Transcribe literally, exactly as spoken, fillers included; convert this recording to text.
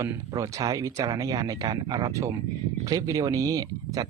โปรดใช้วิจารณญาณในการรับชม คลิปวิดีโอนี้จัด